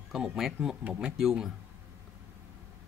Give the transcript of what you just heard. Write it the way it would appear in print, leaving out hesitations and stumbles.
Có 1 mét, 1 mét vuông à.